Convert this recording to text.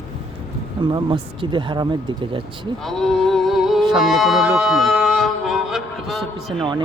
আমরা মসজিদে হারামের দিকে যাচ্ছি। সামনে কোনো লোক নেই, অথচ পিছনে অনেক।